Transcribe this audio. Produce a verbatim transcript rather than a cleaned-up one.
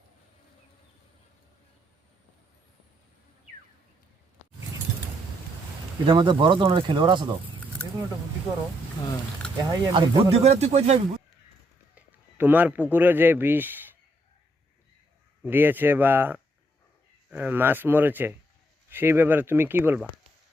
এটার মধ্যে বড় ধরনের খেলোয়াড় আছে তো। যে কোনো একটা বুদ্ধি করো। আর বুদ্ধি করে তুই কই পাবি? তোমার পুকুরে যে বিষ দিয়েছে বা আহ, মাছ মরেছে, সেই ব্যাপারে তুমি কি বলবা?